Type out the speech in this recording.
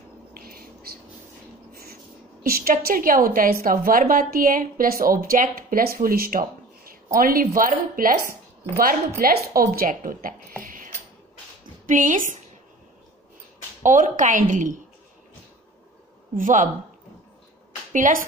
Structure क्या होता है इसका? वर्ब आती है plus object plus full stop, only verb plus object होता है। प्लीज और kindly, verb plus.